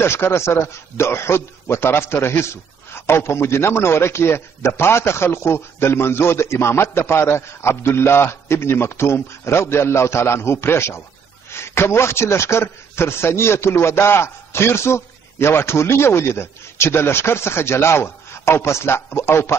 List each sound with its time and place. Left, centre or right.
0.0 s a man's voice: left